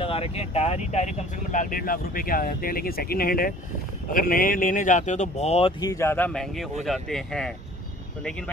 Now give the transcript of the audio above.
लगा रखे हैं। टायर ही टायर कम से कम लाख 1.5 लाख रुपए के आ जाते हैं, लेकिन सेकंड हैंड है, अगर नए लेने जाते हो तो बहुत ही ज़्यादा महंगे हो जाते हैं। तो लेकिन।